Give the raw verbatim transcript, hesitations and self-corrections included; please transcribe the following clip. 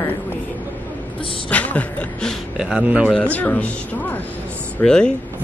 Wait, the star. Yeah, I don't know where that's from. Stars. Really?